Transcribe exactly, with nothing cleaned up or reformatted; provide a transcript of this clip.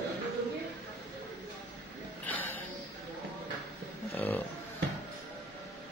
Oh.